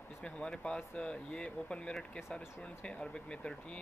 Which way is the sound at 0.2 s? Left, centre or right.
Centre.